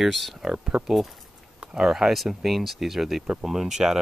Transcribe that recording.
Here's our hyacinth beans. These are the purple Moonshadow.